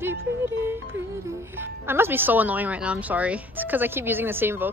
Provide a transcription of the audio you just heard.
Pretty, pretty. I must be so annoying right now, I'm sorry. It's because I keep using the same vocal.